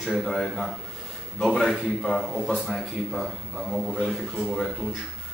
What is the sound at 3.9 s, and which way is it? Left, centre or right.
Speech, centre.